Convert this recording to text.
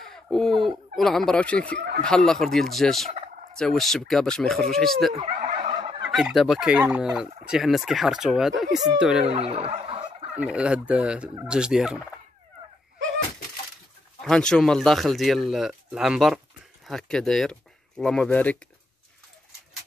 والعنبر عاوتاني بحال الآخر ديال الدجاج حتى هو الشبكة باش ما يخرجوش، حيت دابا كاين الناس كيحرثوا هذا كيسدوا على هاد الدجاج ديالهم. ها نتوما الداخل ديال العنبر هكا داير، اللهم بارك.